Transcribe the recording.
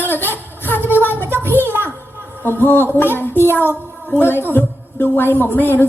เลยนะ ข้าจะไปไวเหมือนเจ้าพี่ล่ะ หม่อมพ่อพูดอะไร แป๊บเดียว พูดอะไรดูไวหม่อมแม่ดู